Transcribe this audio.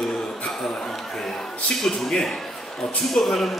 식구 중에 죽어가는.